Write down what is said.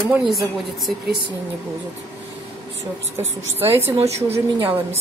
Моль не заводится и плесени не будет. Все, пускай сушится. А эти ночью уже меняла.